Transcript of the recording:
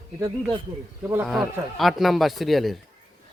এটা দুই দাঁত গরু, কেবল একটা বাচ্চা। আর 8 নাম্বার সিরিয়ালের।